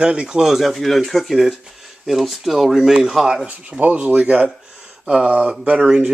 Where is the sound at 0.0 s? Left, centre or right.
Centre.